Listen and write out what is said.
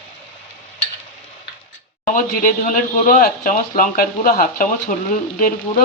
চামচ জিরে ধনের গুঁড়ো, 1 চামচ লঙ্কার গুঁড়ো, হাফ চামচ হলুদের গুঁড়ো।